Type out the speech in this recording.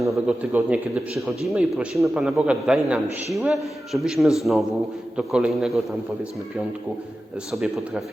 Nowego tygodnia, kiedy przychodzimy i prosimy Pana Boga, daj nam siłę, żebyśmy znowu do kolejnego tam powiedzmy piątku sobie potrafili.